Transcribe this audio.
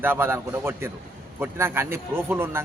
జిందాబాద్ అనుకుంటూ కొట్టిండ్రు. కొట్టినాక అన్ని ప్రూఫ్లు ఉన్నాక.